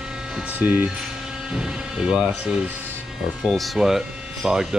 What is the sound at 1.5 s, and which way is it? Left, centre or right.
Speech, centre.